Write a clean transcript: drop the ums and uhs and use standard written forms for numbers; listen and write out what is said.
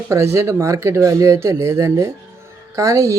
Present market value అయితే లేదండి. కానీ.